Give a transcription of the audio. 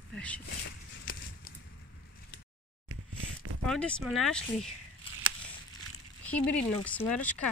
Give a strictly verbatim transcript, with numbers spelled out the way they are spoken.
Ovdje smo našli hibridnog smrška.